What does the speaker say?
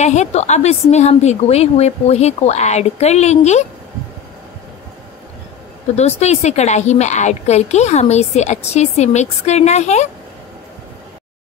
है। तो अब इसमें हम भिगोए हुए पोहे को ऐड कर लेंगे। तो दोस्तों इसे कढ़ाई में ऐड करके हमें इसे अच्छे से मिक्स करना है।